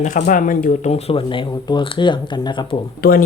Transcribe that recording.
นะครับว่ามันอยู่ตรงส่วนไหนของตัวเครื่องกันนะครับผมตัว